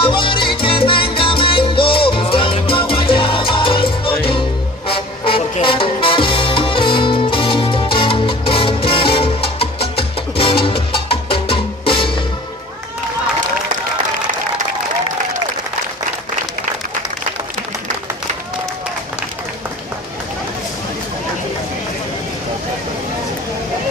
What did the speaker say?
Y que tenga mango. Buscando guayaba. ¿Por qué?